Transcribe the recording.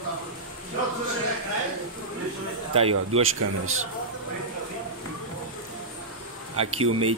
Tá aí, ó, duas câmeras. Aqui o Mate.